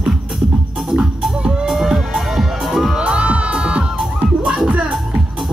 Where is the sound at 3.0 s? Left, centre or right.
Right.